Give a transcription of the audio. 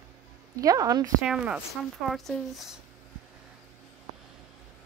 You gotta understand that some foxes.